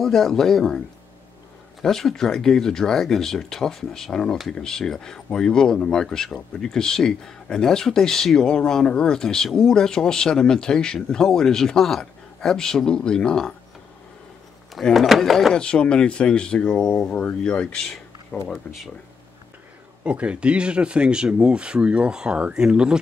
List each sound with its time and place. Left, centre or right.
0.0 s speech: centre
14.7 s speech: centre
15.5 s speech: centre
20.0 s speech: right